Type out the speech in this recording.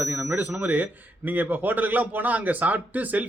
நான் முன்னாடி சொன்ன மாதிரி நீங்கள் இப்போ ஹோட்டலுக்குலாம் போனால் அங்கே சாப்பிட்டு செல்ஃப்.